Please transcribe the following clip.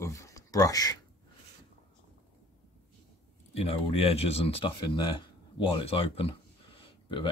Of brush, you know, all the edges and stuff in there while it's open. Bit of